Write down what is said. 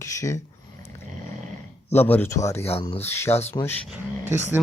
Kişi. Laboratuvarı yanlış yazmış. Teslim.